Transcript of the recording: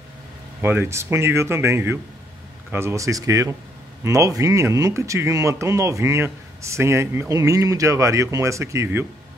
Olha, disponível também, viu? Caso vocês queiram. Novinha, nunca tive uma tão novinha, sem um mínimo de avaria como essa aqui, viu?